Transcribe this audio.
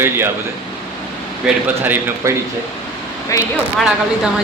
જોઈ લ્યો, આ બધું બેડ પથારી એમને પડી છે. કઈ ગયો ભાડા કરી લીધા.